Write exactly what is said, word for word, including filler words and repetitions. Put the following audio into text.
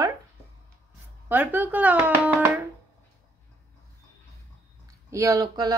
Purple color, yellow color.